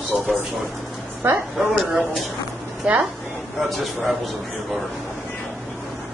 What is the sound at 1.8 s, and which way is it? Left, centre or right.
Speech, centre.